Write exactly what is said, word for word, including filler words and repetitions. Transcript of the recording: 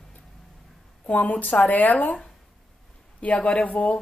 Com a mussarela. E agora eu vou